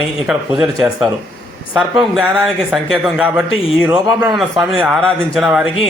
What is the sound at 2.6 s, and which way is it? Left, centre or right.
Speech, centre.